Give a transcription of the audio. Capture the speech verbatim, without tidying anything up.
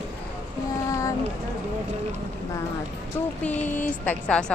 Yan. Mga two-piece, tagsasa.